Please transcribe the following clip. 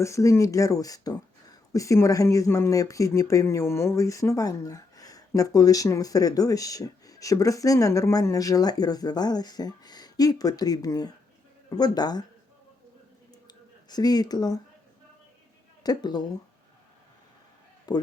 Рослині для росту. Усім організмам необхідні певні умови існування в навколишньому середовищі. Щоб рослина нормально жила і розвивалася, їй потрібні вода, світло, тепло.